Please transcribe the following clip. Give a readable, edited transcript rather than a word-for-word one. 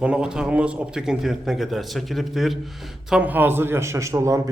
Qonaq otağımız optik internetinə qədər çəkilibdir. Tam hazır yaşayışlı olan.